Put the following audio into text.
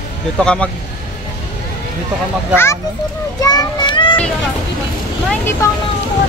Dito ka mag ano? Ma, hindi pa ako nakakuha.